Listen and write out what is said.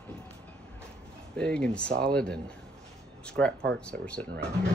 Big and solid and scrap parts that were sitting around here.